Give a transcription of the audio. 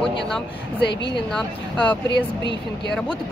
Сегодня нам заявили на пресс-брифинге. Работы